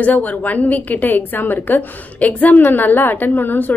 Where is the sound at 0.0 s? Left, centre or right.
Left.